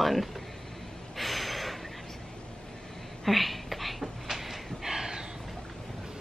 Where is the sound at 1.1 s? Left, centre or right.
Centre.